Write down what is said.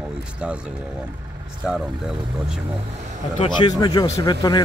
Ovih staza u ovom starom delu, to ćemo... A to će između se betonira.